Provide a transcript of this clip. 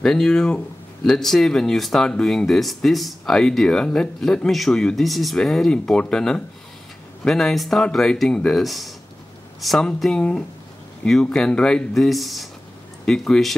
When you, let's say when you start doing this idea, let me show you, this is very important. When I start writing this, something you can write this equation.